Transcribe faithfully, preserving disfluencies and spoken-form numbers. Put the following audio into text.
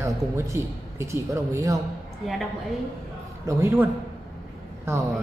Ở cùng với chị thì chị có đồng ý không? Dạ đồng ý. Đồng ý luôn. Trời.